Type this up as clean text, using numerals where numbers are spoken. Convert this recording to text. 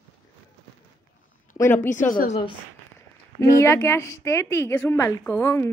Bueno, piso 2. Mira qué aesthetic, es un balcón.